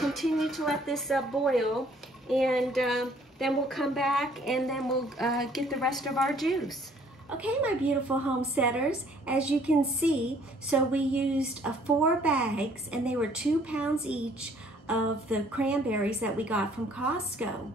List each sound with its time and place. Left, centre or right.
0.0 s a woman's voice: centre